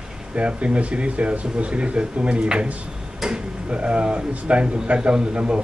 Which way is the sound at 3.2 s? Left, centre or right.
Centre.